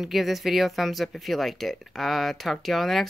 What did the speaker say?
Give this video a thumbs up if you liked it. Talk to y'all in the next.